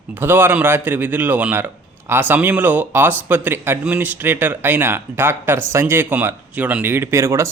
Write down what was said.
బుధవారం రాత్రి విధుల్లో ఉన్నారు. ఆ సమయంలో ఆసుపత్రి అడ్మినిస్ట్రేటర్ అయిన డాక్టర్ సంజయ్ కుమార్, చూడండి వీడి పేరు కూడా.